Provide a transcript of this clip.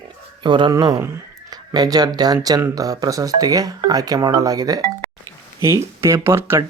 ಇವರನ್ನು ಮೇಜರ್ ಧ್ಯಾನ್ ಚಂದ್ ಪ್ರಶಸ್ತಿಗೆ ಆಯ್ಕೆ ಮಾಡಲಾಗಿದೆ. ಈ ಪೇಪರ್ ಕಟ್.